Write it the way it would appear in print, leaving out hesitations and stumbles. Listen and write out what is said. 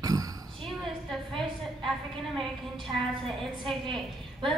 She was the first African American child to integrate.